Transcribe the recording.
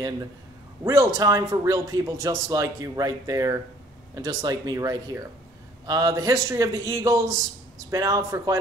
In real time for real people just like you right there and just like me right here. The history of the Eagles, it's been out for quite